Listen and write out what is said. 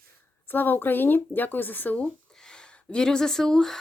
Слава Україні! Дякую ЗСУ. Вірю в ЗСУ.